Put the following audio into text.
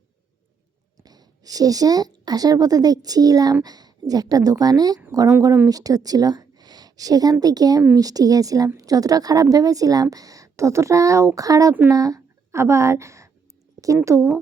শেষে আসার পথে দেখছিলাম যে একটা দোকানে গরম গরম মিষ্টি হচ্ছিলো, সেখান থেকে মিষ্টি খেয়েছিলাম। যতটা খারাপ ভেবেছিলাম ততটাও খারাপ না আবার, কিন্তু।